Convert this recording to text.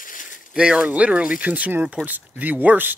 They are literally, Consumer Reports, the worst.